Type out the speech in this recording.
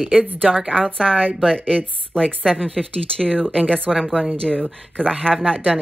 It's dark outside, but it's like 7:52. And guess what I'm going to do? Because I have not done